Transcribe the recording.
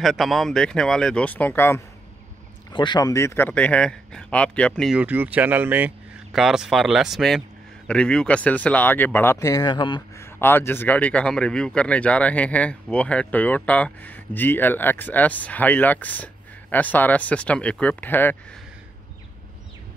है तमाम देखने वाले दोस्तों का खुश आमदीद करते हैं आपके अपनी यूट्यूब चैनल में cars for less में। रिव्यू का सिलसिला आगे बढ़ाते हैं हम। आज जिस गाड़ी का हम रिव्यू करने जा रहे हैं वो है Toyota GLXS Hilux SRS system equipped है।